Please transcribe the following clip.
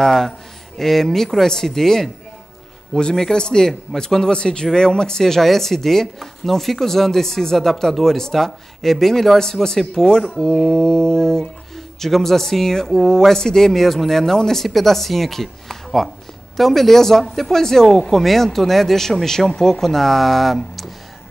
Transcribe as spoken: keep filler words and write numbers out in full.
É, micro S D, use micro S D, mas quando você tiver uma que seja S D, não fica usando esses adaptadores, tá? É bem melhor se você pôr o, digamos assim, o S D mesmo, né? Não nesse pedacinho aqui, ó. Então, beleza, ó. Depois eu comento, né? Deixa eu mexer um pouco na,